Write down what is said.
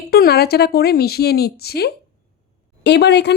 একটু নাড়াচাড়া করে মিশিয়ে নিচ্ছি। এবার এখানে